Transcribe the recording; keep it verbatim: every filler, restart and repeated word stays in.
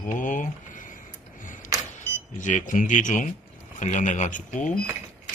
그리고 이제 공기 중 관련해 가지고.